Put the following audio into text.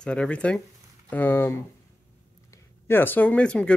Is that everything? Yeah, so we made some good